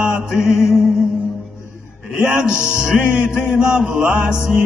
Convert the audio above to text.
Як жити на власній.